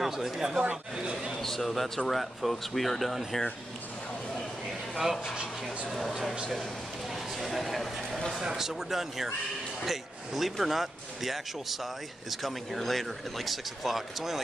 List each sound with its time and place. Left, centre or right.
0.0 s speech: centre
0.6 s speech: right
1.4 s speech: centre
4.9 s speech: centre
7.3 s a sound: centre
8.4 s speech: centre